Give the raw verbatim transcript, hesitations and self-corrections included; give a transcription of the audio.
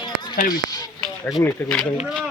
এক মিনিট, এক মিনিট।